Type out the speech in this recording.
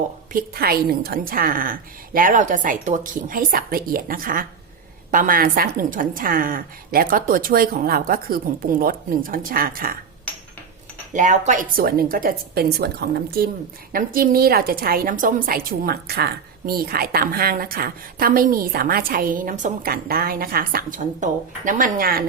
พริกไทย 1 ช้อนชา แล้วเราจะใส่ตัวขิงให้สับละเอียดนะคะ ประมาณสัก1ช้อนชา แล้วก็ตัวช่วยของเราก็คือผงปรุงรส1ช้อนชาค่ะ แล้วก็อีกส่วนหนึ่งก็จะเป็นส่วนของน้ำจิ้ม น้ำจิ้มนี่เราจะใช้น้ำส้มสายชูหมักค่ะ มีขายตามห้างนะคะ ถ้าไม่มีสามารถใช้น้ำส้มกั่นได้นะคะ3ช้อนโต๊ะ น้ำมันงา